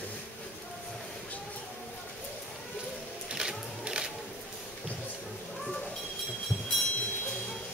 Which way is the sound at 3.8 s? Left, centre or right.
Right.